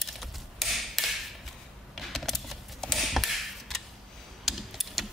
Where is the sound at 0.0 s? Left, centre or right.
Centre.